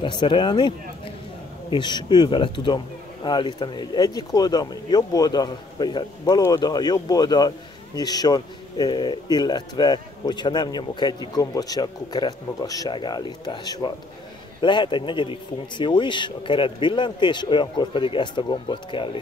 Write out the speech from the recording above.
Leszerelni, és ővele tudom állítani, hogy egyik oldal, mondjuk jobb oldal, vagy hát bal oldal, jobb oldal nyisson, illetve hogyha nem nyomok egyik gombot se, akkor keretmagasság állítás van. Lehet egy negyedik funkció is, a keretbillentés, olyankor pedig ezt a gombot kell.